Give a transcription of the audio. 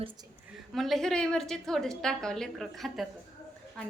मिरची म्हणलं हिरवी मिरची थोडीच टाकावं, लेकरं खात्यात. आणि.